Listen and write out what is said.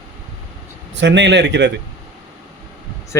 சென்னையில் இருக்கிறது.